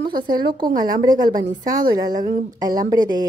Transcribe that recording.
Vamos a hacerlo con alambre galvanizado, el alambre de